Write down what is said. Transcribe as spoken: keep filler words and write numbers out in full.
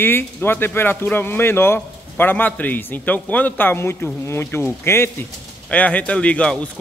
E de uma temperatura menor para a matriz. Então quando está muito, muito quente, aí a gente liga os